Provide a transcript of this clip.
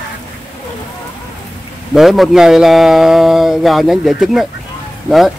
Đấy, một ngày là gà nhanh đẻ trứng đấy. Đấy.